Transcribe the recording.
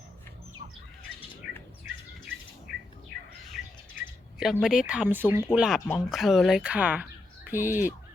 ยังไม่ได้ทำซุ้มกุหลาบมองเคลอเลยค่ะ พี่